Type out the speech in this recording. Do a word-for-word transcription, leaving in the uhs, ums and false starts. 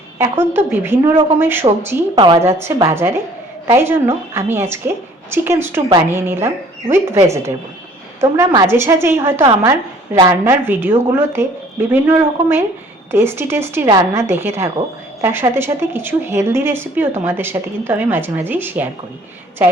এখন তো বিভিন্ন রকমের সবজি পাওয়া যাচ্ছে বাজারে, তাই জন্য আমি আজকে চিকেন স্টু বানিয়ে নিলাম উইথ ভেজিটেবল। তোমরা মাঝে সাঝেই হয়তো আমার রান্নার ভিডিওগুলোতে বিভিন্ন রকমের টেস্টি টেস্টি রান্না দেখে থাকো, তার সাথে সাথে কিছু হেলদি রেসিপিও তোমাদের সাথে কিন্তু আমি মাঝে মাঝেই শেয়ার করি। চাই।